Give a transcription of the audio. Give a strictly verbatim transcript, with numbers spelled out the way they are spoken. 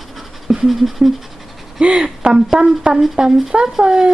Pam pam pam pam pam.